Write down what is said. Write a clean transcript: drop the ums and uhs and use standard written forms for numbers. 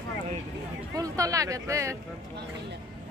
Phul to lagede.